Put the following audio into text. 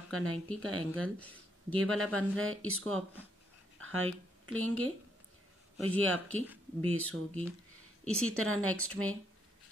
आपका 90 का एंगल ये वाला बन रहा है, इसको आप हाइट लेंगे और ये आपकी बेस होगी। इसी तरह नेक्स्ट में।